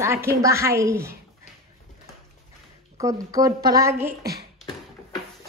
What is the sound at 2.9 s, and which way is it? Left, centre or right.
A woman's voice, centre.